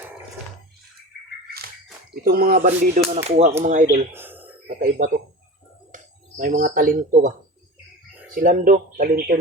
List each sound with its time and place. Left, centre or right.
2.2 s speech: right
4.1 s a sound: centre
4.8 s speech: right
8.4 s speech: right